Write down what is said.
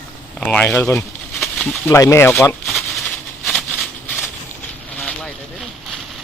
เอาไงครับทุกคน ไล่แม่ออกก่อน ขนาดไล่ได้เด้อ